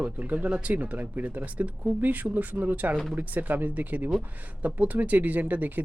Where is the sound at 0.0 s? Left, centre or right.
Right.